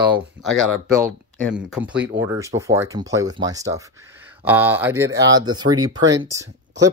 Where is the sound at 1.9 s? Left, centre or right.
Right.